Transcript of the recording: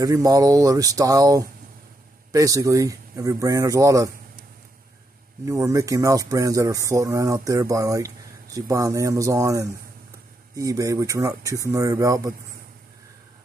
Every model, every style, basically every brand. There's a lot of newer Mickey Mouse brands that are floating around out there by, like, you buy on Amazon and eBay, which we're not too familiar about, but